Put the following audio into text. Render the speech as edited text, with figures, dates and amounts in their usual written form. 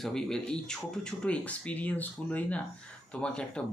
হবে। এবার এই ছোটো ছোটো এক্সপিরিয়েন্সগুলোই না তোমাকে একটা।